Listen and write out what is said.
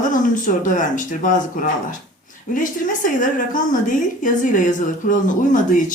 10. Soruda vermiştir bazı kurallar. Birleştirme sayıları rakamla değil yazıyla yazılır kuralına uymadığı için.